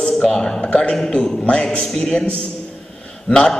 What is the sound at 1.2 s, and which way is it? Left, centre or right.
Speech, left.